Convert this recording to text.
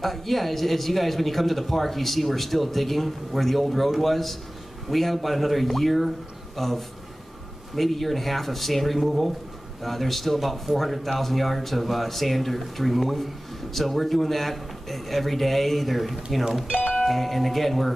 Yeah, as you guys, when you come to the park, you see we're still digging where the old road was. We have about another year of, maybe a year and a half of sand removal. There's still about 400,000 yards of sand to remove. So we're doing that every day. There, and again, we're